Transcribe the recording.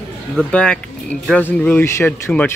The back doesn't really shed too much